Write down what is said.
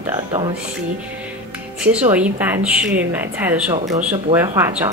的东西。其实我一般去买菜的时候，我都是不会化妆。